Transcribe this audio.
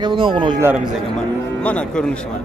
Bo'lgan g'unojlarimiz ekan mana. Mana ko'rinishi mana.